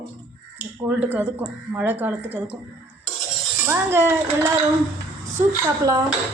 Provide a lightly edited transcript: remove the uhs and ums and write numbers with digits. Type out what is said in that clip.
இந்த கோல்டுக்கு அதுக்கும் மழை காலத்துக்கு அதுக்கும். வாங்க எல்லாரும் சூப் சாப்பிட்லாம்.